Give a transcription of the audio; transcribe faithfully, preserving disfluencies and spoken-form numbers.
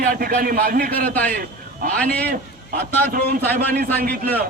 या ठिकाणी मागणी करत आहे. आणि आताच रोम साहेबांनी सांगितलं.